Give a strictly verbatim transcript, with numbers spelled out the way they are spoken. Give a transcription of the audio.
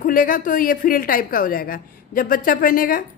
खुलेगा तो ये फ्रिल टाइप का हो जाएगा। जब बच्चा पहनेगा।